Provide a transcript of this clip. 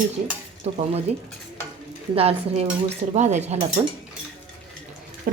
घ्यायचे तुपामध्ये लालसर हे होसर भाजायचे ह्याला पण.